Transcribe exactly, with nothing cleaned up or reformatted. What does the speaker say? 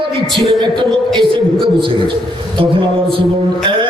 দিচ্ছিলেন, একটা লোক এসে ঢুকে বসে গেছে। তখন আল্লাহ রসুল বললেন,